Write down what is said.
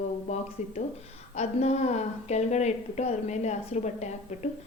Box ಇತ್ತು, ಅದನ್ನ ಕೆಳಗಡೆ ಇಟ್ಬಿಟ್ಟು ಅದ್ರ ಮೇಲೆ ಹಸಿರು ಬಟ್ಟೆ ಹಾಕ್ಬಿಟ್ಟು.